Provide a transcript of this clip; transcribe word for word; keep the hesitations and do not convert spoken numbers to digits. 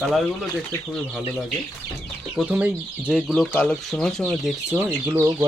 কালারগুলো দেখতে খুবই ভালো লাগে। প্রথমেই যেগুলো কালেকশন সময় দেখছো, এগুলো।